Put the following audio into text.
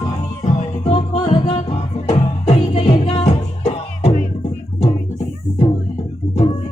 Topagak, kay kayega.